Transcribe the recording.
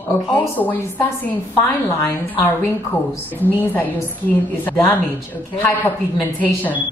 Okay. Also, when you start seeing fine lines and wrinkles, it means that your skin is damaged, okay? Hyperpigmentation.